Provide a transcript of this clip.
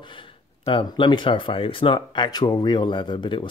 Let me clarify, it's not actual real leather, but it was